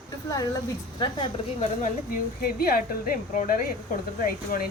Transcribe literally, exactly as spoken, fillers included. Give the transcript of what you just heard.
Beautiful ആയിട്ടുള്ള വിചിത്ര ഫാബ്രിക്കിൽ വരുന്ന നല്ല വ്യൂ ഹെവി ആയിട്ടുള്ള എംബ്രോയ്ഡറി ഒക്കെ കൊടുത്തിട്ട് ഐറ്റമാണ്.